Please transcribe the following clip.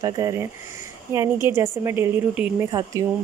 कर रहे हैं, यानी कि जैसे मैं डेली रूटीन में खाती हूँ।